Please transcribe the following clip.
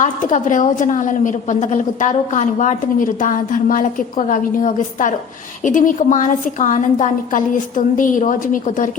ఆర్థిక ప్రయోజనాలను మీరు పొందగలుగుతారు. కానీ వాటిని మీరు దాన ధర్మాలకు ఎక్కువగా వినియోగిస్తారు. ఇది మీకు మానసిక ఆనందాన్ని కలిగిస్తుంది. ఈ రోజు మీకు దొరికే